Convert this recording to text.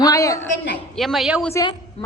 એમાં એવું છે.